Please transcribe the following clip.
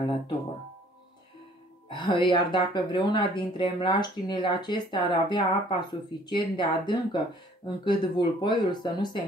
Călător. Iar dacă vreuna dintre mlaștinile acestea ar avea apa suficient de adâncă încât vulpoiul să nu se